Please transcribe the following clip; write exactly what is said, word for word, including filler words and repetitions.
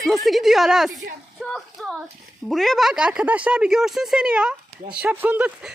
Nasıl gidiyor Aras? Çok zor. Buraya bak, arkadaşlar bir görsün seni ya. Şapkanı da.